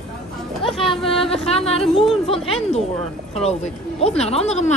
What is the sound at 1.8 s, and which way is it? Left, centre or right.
Speech, centre.